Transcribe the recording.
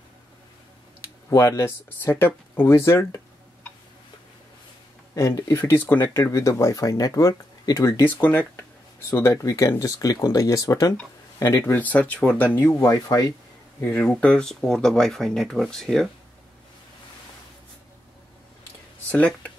Wireless setup wizard, and if it is connected with the Wi-Fi network, it will disconnect so that we can just click on the yes button and it will search for the new Wi-Fi routers or the Wi-Fi networks here. Select